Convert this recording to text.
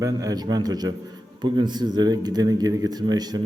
Ben Ercüment Hoca. Bugün sizlere gideni geri getirme işlemi